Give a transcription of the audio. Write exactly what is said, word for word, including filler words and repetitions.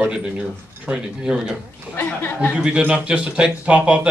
In your training. Here we go. Would you be good enough just to take the top off that?